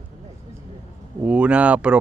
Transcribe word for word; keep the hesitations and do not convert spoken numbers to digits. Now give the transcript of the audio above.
Una